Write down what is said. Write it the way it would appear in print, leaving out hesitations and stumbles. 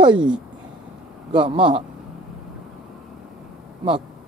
会がまあ。